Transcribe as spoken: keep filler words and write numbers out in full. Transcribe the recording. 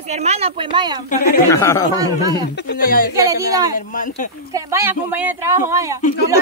Hermana, pues vaya. Que le diga, que vaya, compañera de trabajo, vaya.